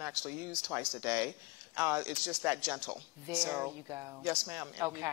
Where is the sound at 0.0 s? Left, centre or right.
Right.